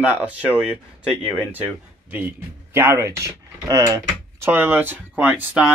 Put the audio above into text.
That'll show you, take you into the garage. Toilet, quite stylish.